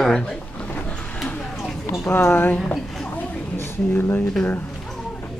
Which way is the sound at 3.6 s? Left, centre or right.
Left.